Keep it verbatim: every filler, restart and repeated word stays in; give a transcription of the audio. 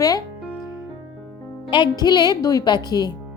এক ঢিলে দুই পাখি।